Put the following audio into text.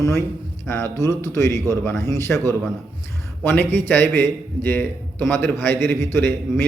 দূরত্ব তৈরি করবা না, হিংসা করবা না। অনেকেই চাইবে যে তোমাদের ভাইদের ভিতরে মিল।